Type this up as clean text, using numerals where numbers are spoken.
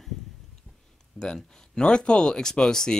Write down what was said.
Then North Pole exposed C.